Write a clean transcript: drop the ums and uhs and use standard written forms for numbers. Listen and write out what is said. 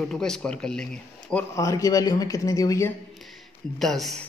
2 का स्क्वायर कर लेंगे। और आर की वैल्यू हमें कितनी दी हुई है, 10।